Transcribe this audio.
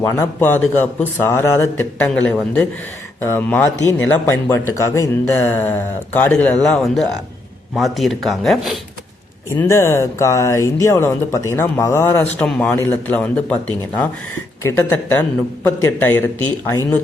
வன பாதுகாப்பு சாராத திட்டங்களை வந்து மாற்றி நில பயன்பாட்டுக்காக இந்த காடுகளெல்லாம் வந்து மாற்றியிருக்காங்க. இந்த இந்தியாவில் வந்து பார்த்திங்கன்னா மகாராஷ்டிரம் மாநிலத்தில் வந்து பார்த்திங்கன்னா கிட்டத்தட்ட 38,500.